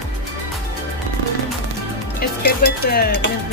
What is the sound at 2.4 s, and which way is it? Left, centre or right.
Dishes, left.